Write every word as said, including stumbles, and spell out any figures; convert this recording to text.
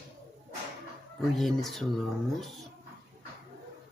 Bu yeni suluğumuz.